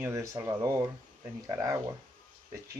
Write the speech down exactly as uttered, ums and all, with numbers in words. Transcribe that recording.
De El Salvador, de Nicaragua, de Chile.